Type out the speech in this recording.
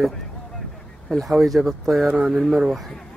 الحويجة بالطيران المروحي.